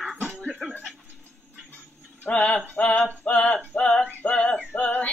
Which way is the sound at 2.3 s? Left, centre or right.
Left.